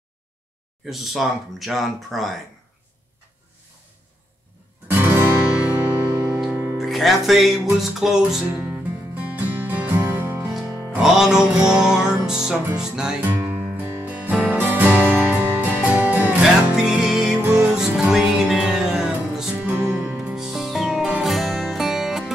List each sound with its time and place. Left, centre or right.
0.8 s speech: centre
4.8 s guitar: right
5.6 s music: right
6.0 s music: right
6.8 s music: centre
8.5 s music: right
11.0 s music: centre
13.2 s music: right
16.7 s music: centre
17.4 s music: centre
19.5 s music: right
20.3 s music: centre